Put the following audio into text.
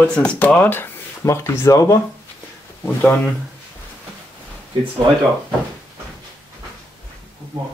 Kurz ins Bad, mach die sauber und dann geht's weiter. Guck mal.